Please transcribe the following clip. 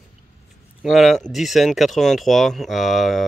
Voilà, 10N83 à